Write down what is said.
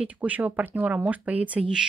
Текущего партнера может появиться еще.